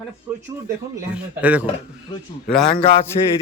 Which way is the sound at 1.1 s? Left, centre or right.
Centre.